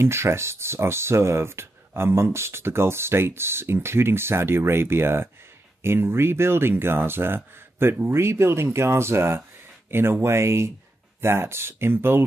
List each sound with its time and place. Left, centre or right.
0.0 s speech: right